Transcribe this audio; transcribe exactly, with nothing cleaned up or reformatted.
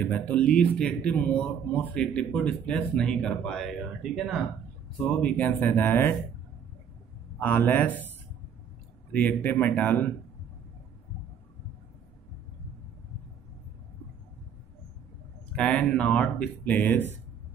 है, तो least reactive most reactive को डिस्प्लेस नहीं कर पाएगा, ठीक है ना। So we can say that a less reactive metal can not displace.